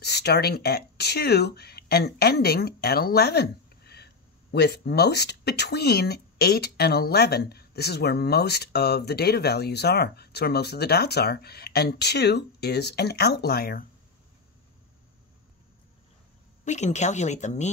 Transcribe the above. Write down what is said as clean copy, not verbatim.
starting at 2 and ending at 11, with most between 8 and 11. This is where most of the data values are. It's where most of the dots are. And 2 is an outlier. We can calculate the mean.